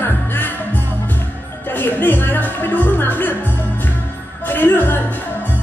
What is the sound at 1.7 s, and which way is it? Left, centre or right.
Speech, left.